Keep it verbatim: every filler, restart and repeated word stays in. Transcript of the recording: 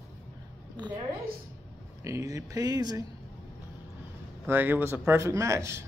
And there it is. Easy peasy. Like it was a perfect match.